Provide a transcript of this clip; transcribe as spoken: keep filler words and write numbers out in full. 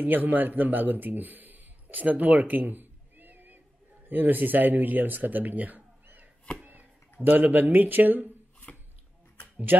Niya humanap ng bagong team. It's not working. Yun si Zion Williams katabi niya. Donovan Mitchell.